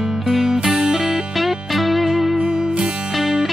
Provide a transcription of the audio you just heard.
(no speech)